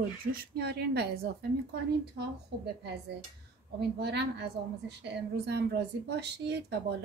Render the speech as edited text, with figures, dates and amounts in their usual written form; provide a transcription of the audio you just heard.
جوش میارین و اضافه می‌کنین تا خوب بپزه. امیدوارم از آموزش امروزم راضی باشید و با.